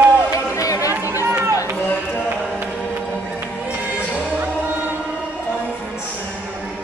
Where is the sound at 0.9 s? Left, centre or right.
Right.